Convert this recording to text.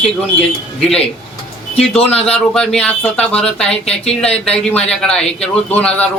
घेऊन दिले. ती 2000 रुपये मी आज स्वतः भरत आहे. त्याची डायरी माझ्याकडे आहे की रोज 2000.